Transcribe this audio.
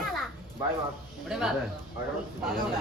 பாய்.